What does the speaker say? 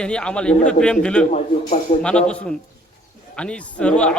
त्यांनी आम्हाला एवढं प्रेम दिलं मनापासून आणि सर्व.